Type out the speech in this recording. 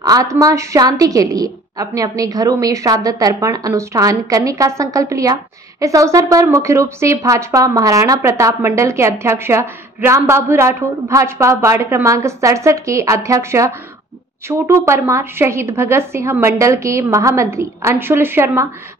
आत्मा शांति के लिए अपने अपने घरों में श्राद्ध तर्पण अनुष्ठान करने का संकल्प लिया। इस अवसर पर मुख्य रूप से भाजपा महाराणा प्रताप मंडल के अध्यक्ष रामबाबू राठौर, भाजपा वार्ड क्रमांक 67 के अध्यक्ष छोटू परमार, शहीद भगत सिंह मंडल के महामंत्री अंशुल शर्मा,